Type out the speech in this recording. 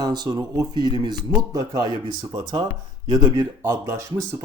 Sonra o fiilimiz mutlaka ya bir sıfata ya da bir adlaşmış sıfata.